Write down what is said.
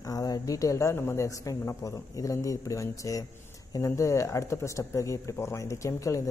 அதை டீட்டெயில்டாக நம்ம வந்து எக்ஸ்பிளைன் பண்ணால் போதும். இதுலேருந்து இப்படி வந்துச்சு, இது வந்து அடுத்த ஸ்டெப்புக்கு இப்படி போடுறோம், இந்த கெமிக்கல் இந்த.